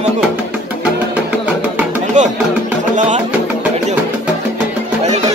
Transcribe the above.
मंगो मंगो चल वहाँ बैठ जाओ। पैदल।